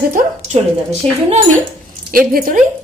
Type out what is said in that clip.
ভেতর চলে যাবে। সেই জন্য আমি এর ভেতরেই।